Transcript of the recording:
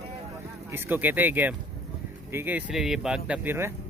इसको कहते हैं गेम, ठीक है, इसलिए ये भागता फिर रहा है।